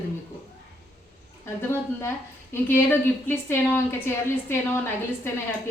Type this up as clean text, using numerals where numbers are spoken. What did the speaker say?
మీకు అర్థమవుతుందా? ఇంకేదో గిఫ్ట్లు ఇస్తేనో, ఇంకా చీరలు ఇస్తేనో, నగలు ఇస్తేనో హ్యాపీ.